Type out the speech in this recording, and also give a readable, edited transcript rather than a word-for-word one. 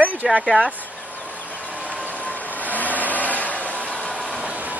Hey, jackass.